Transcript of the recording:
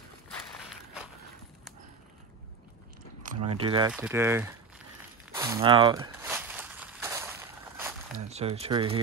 I'm gonna do that today. I'm out. And so it's right here.